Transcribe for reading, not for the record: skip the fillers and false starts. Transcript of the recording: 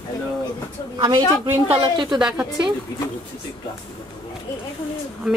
আমি এটা গ্রিন কালারটা একটু দেখাচ্ছি। আমি।